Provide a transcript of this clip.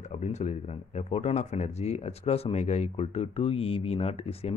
அப்படின்னு சொல்லியிருக்காங்க. A photon of energy h cross omega equal to 2 eV naught is.